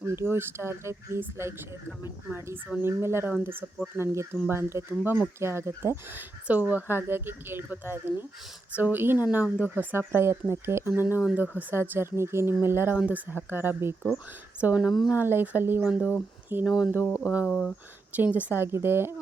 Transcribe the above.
Video ಇಷ್ಟ ಆದರೆ please like, share, comment ಮಾಡಿ. ಸೊ ನಿಮ್ಮೆಲ್ಲರ ಒಂದು ಸಪೋರ್ಟ್ ನನಗೆ ತುಂಬ ಅಂದರೆ ತುಂಬ ಮುಖ್ಯ ಆಗುತ್ತೆ. ಸೊ ಹಾಗಾಗಿ ಕೇಳ್ಕೊತಾ ಇದ್ದೀನಿ. ಸೊ ಈ ನನ್ನ ಒಂದು ಹೊಸ ಪ್ರಯತ್ನಕ್ಕೆ, ನನ್ನ ಒಂದು ಹೊಸ ಜರ್ನಿಗೆ ನಿಮ್ಮೆಲ್ಲರ ಒಂದು ಸಹಕಾರ ಬೇಕು. ಸೊ ನಮ್ಮ ಲೈಫಲ್ಲಿ ಒಂದು ಏನೋ ಒಂದು ಚೇಂಜಸ್ ಆಗಿದೆ.